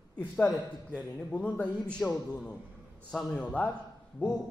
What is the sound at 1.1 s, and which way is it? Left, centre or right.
Speech, centre.